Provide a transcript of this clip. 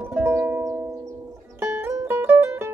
(no speech)